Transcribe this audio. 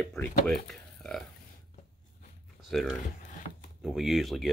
Pretty quick, considering we usually get.